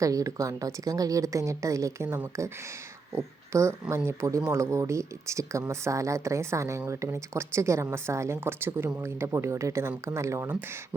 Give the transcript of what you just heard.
കഴുകിയെടുക്കുകയാണ് കേട്ടോ. ചിക്കൻ കഴുകിയെടുത്ത് കഴിഞ്ഞിട്ട് അതിലേക്ക് നമുക്ക് ഉപ്പ്, മഞ്ഞൾപ്പൊടി, മുളക് പൊടി, ചിക്കൻ മസാല ഇത്രയും സാധനങ്ങളിട്ട് പിന്നെ കുറച്ച് ഗരം മസാലയും കുറച്ച് കുരുമുളകിന്റെ പൊടിയോടെ ഇട്ട് നമുക്ക് നല്ലോണം.